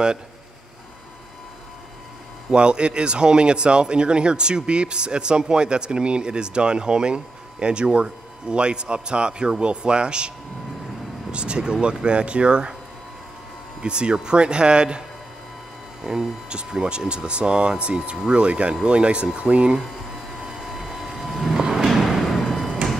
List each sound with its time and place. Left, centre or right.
2.5 s speech: right
11.3 s speech: right
13.7 s speech: right
16.0 s speech: centre
16.8 s speech: right
20.6 s vehicle: centre
21.3 s vehicle: centre
22.2 s thump: centre